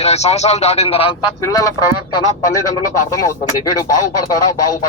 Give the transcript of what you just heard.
20 సంవత్సరాలు దాటిన తర్వాత పిల్లల ప్రవర్తన తల్లిదండ్రులకు అర్థమవుతుంది. వీడు బాగుపడతాడా?